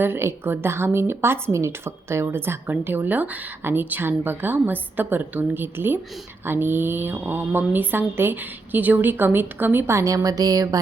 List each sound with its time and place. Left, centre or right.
0.0 s a woman's voice: right